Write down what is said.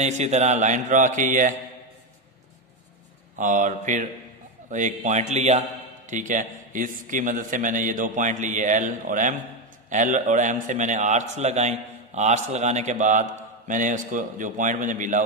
इसी तरह line draw की है और फिर एक पॉइंट लिया, ठीक है। इसकी मदद से मैंने ये दो पॉइंट लिए, एल और एम। एल और एम से मैंने आर्क्स लगाई। आर्क्स लगाने के बाद मैंने उसको जो पॉइंट मुझे मिला।